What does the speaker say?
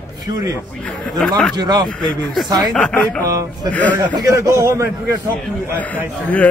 Fury, the long giraffe, baby. Sign the paper. We're gonna go home and we're gonna talk to Tyson.